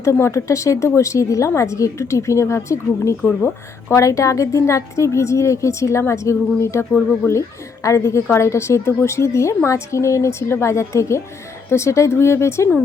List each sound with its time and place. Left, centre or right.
0.0 s a woman's voice: left
4.0 s a woman's voice: left